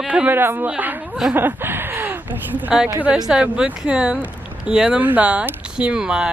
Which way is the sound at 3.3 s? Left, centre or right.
Centre.